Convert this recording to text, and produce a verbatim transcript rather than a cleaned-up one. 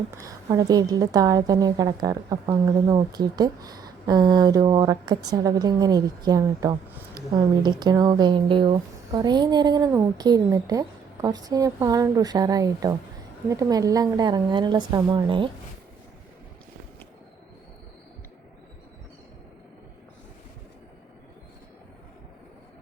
അവിടെ വീട്ടിൽ താഴെ തന്നെ കിടക്കാറ്. അപ്പോൾ അങ്ങോട്ട് നോക്കിയിട്ട് ഒരു ഉറക്കച്ചടവിലിങ്ങനെ ഇരിക്കുകയാണ് കേട്ടോ. വിളിക്കണോ വേണ്ടയോ, കുറേ നേരം ഇങ്ങനെ നോക്കിയിരുന്നിട്ട് കുറച്ച് കഴിഞ്ഞപ്പോൾ ആളുണ്ട് ഉഷാറായി കേട്ടോ. എന്നിട്ട് മെല്ലെ അങ്ങോട്ട് ഇറങ്ങാനുള്ള ശ്രമമാണേ.